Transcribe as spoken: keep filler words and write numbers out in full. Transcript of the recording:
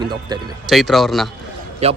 ಹೋಗ್ತಾ ಇದೀವಿ. ಚೈತ್ರ ಅವ್ರನ್ನ.